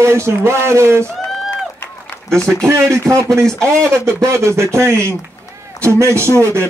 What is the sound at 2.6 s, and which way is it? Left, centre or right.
A man's voice, right.